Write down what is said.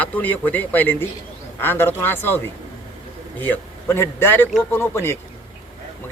आतून एक होते पहिल्यांदी, अंधारातून असावं बी हे एक, पण हे direct open open एक. मग.